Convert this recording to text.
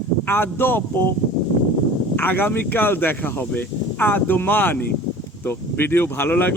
A dopo, আগামীকাল দেখা হবে। A domani। তো ভিডিও ভালো লাগলে।